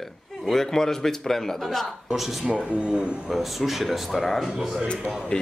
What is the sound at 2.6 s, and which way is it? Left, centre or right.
Speech, right.